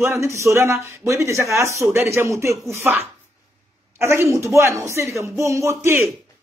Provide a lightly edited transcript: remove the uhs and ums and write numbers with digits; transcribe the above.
Wana neti soda na boyebi déjà kaya soda déjà moto ekufa, azalaki motu bo annonce likambo bongo te.